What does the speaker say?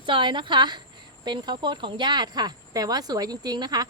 จอยนะคะ เป็นข้าวโพดของญาติค่ะ แต่ว่าสวยจริงๆนะคะ